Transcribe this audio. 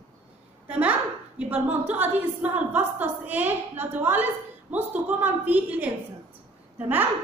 تمام؟ يبقى المنطقة دي اسمها ال vastus إيه؟ Lateralis، most common في ال infant. تمام؟